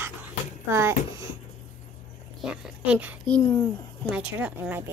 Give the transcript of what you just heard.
But yeah, and you, my turtle and my